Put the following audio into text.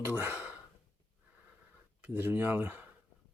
Підрівняли.